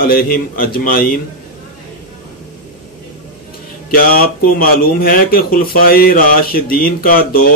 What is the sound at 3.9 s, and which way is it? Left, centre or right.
Speech, left.